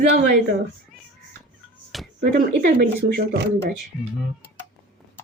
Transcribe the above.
Dawaj to. Potem i tak będziesz musiał to oddać. Mhm.